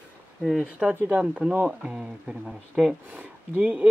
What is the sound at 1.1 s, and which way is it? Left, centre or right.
Speech, right.